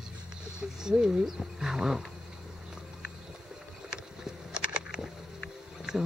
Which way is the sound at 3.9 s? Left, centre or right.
Centre.